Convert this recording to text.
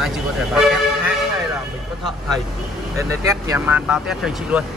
Anh chị có thể vào test hãng hay là mình có thợ thầy lên đây test thì em An bao test cho anh chị luôn.